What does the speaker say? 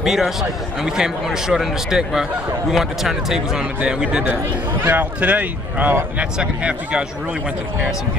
Beat us, and we came up on the short end of the stick, but we wanted to turn the tables on them today, and we did that. Now, today, in that second half, you guys really went to the passing game.